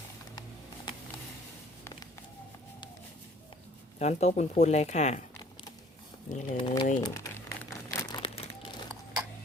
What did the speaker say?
ช้อนโต๊ะพูนๆเลยค่ะ นี่เลย